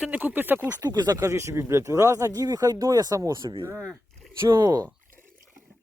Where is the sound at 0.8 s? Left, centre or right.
Right.